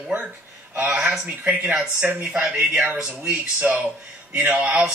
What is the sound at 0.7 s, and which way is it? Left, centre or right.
Speech, right.